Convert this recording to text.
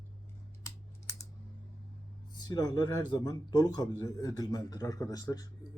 Silahlar her zaman dolu kabul edilmelidir arkadaşlar.